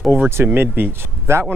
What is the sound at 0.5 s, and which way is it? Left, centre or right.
Speech, right.